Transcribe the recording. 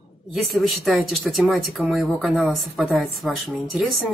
Если вы считаете, что тематика моего канала совпадает с вашими интересами,